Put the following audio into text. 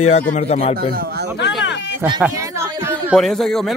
Iba a comer tamal, pues. Por eso hay que comer.